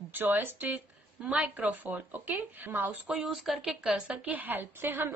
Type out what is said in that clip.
Joystick, microphone. Okay, mouse को use करके cursor की हेल्प से हम